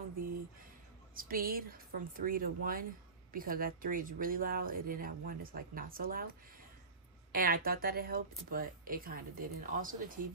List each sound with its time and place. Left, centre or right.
1.1 s speech: right